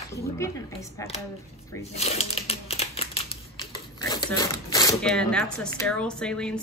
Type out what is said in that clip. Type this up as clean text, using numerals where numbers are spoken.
Can you get an ice pack out of the freezer? All right, so again, that's a sterile saline.